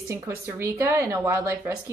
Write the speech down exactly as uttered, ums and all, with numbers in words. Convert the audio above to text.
In Costa Rica in a wildlife rescue.